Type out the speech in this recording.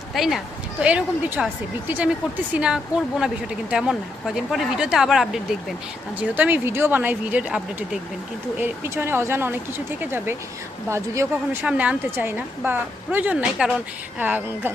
তাই না? তো এরকম কিছু আছে। বিক্রি যে আমি করতেছি না, করবো না, বিষয়টা কিন্তু এমন না। কদিন পরে ভিডিওতে আবার আপডেট দেখবেন, কারণ যেহেতু আমি ভিডিও বানাই, ভিডিওর আপডেটে দেখবেন। কিন্তু এর পিছনে অজানা অনেক কিছু থেকে যাবে, বা যদিও কখনো সামনে আনতে চাই না বা প্রয়োজন নাই, কারণ।